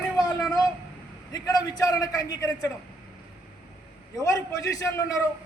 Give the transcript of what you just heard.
వాళ్ళను ఇక్కడ విచారణకు అంగీకరించడం. ఎవరు పొజిషన్లు ఉన్నారు?